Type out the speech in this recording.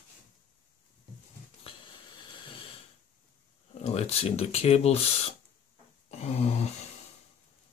Let's see the cables.